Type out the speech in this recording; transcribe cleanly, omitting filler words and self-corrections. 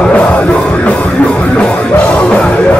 (no speech)